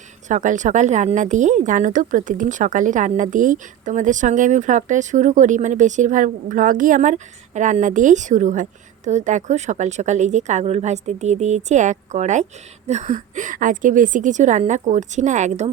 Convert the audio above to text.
সকাল সকাল রান্না দিয়ে, জানো তো প্রতিদিন সকালে রান্না দিয়েই তোমাদের সঙ্গে আমি ভ্লগটা শুরু করি, মানে বেশিরভাগ ভ্লগই আমার রান্না দিয়েই শুরু হয়। তো দেখো সকাল সকাল এই যে কাঁকরোল ভাজতে দিয়ে দিয়েছি এক কড়াই। তো আজকে বেশি কিছু রান্না করছি না, একদম।